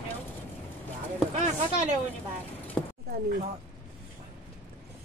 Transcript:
कहाँ कता ल्याउने भाइ?